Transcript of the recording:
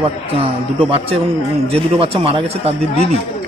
দুটো বাচ্চা এবং যে দুটো বাচ্চা মারা গেছে তাদের দিদি।